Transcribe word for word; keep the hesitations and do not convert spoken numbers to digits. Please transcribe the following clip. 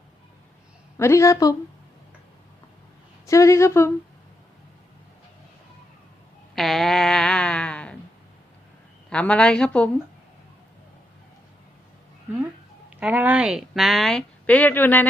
สวัสดีครับผม สวัสดีครับผม แอน ทำอะไรครับผม หืมทำอะไรนายไปอยู่ไหน